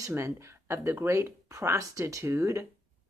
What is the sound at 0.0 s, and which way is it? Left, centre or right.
Speech, right.